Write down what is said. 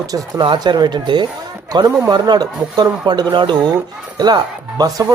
చేస్తున్న ఆచారం ఏంటంటే కనుమ మరునాడు ముక్కనుమ పండుగ నాడు ఇలా బసవ.